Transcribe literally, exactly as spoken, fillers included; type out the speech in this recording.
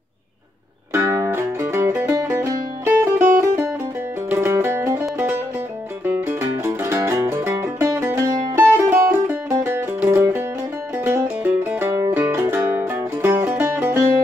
(no speech)